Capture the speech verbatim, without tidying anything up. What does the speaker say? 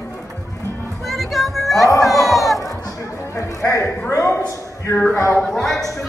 Way to go, Marissa! Oh. Hey, grooms, your uh, rides to